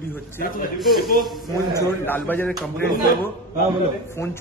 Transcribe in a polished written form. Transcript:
হচ্ছে ফোন চোর, লালবাজারে কমপ্লেন করবো। ফোন।